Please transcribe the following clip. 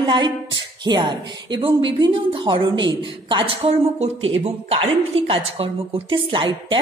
Highlight hair এবং বিভিন্ন ধরনের কাজকর্ম করতে এবং কারেন্টলি কাজকর্ম করতে স্লাইড ট্যাব।